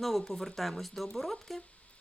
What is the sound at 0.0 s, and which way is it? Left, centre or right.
Speech, centre.